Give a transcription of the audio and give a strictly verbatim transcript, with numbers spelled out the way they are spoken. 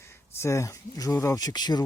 Це журавчик червоний.